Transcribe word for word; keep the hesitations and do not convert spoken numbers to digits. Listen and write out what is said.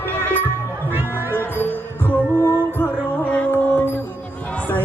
ท้องพระโรง ใส่